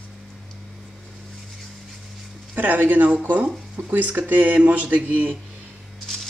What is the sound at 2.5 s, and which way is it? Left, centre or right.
Speech, right.